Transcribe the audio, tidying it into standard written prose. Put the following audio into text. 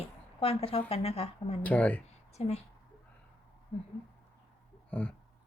กว้างก็เท่ากันนะคะ ประมาณนี้ ใช่ ใช่ไหม อือฮึ อ่ะ